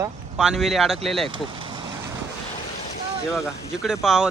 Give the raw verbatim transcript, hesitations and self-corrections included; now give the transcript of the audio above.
पानवेली अडकलेल्या आहे खूप. हे बघा, जिकडे पाहावं.